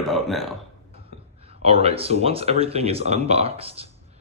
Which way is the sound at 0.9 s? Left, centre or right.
Centre.